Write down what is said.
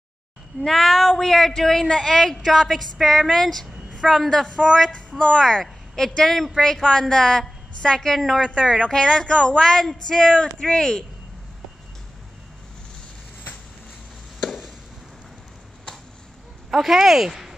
Now we are doing the egg drop experiment from the fourth floor. It didn't break on the second nor third. Okay, let's go. 1, 2, 3. Okay.